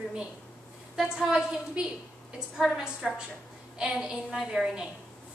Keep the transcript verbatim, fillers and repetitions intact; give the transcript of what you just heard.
Through me. That's how I came to be. It's part of my structure, and in my very name.